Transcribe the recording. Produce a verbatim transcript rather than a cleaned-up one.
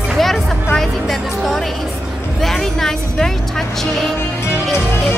Very surprising that the story is very nice, it's very touching. It, it.